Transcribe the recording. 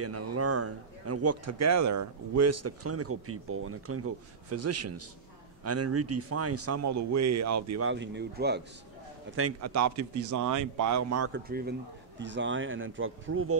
And learn and work together with the clinical people and the clinical physicians, and then redefine some of the way of developing new drugs. I think adaptive design, biomarker-driven design, and then drug approval.